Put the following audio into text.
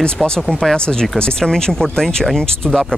Eles possam acompanhar essas dicas. É extremamente importante a gente estudar para